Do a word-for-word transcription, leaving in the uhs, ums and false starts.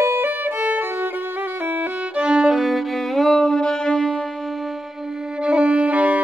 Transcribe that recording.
(no speech)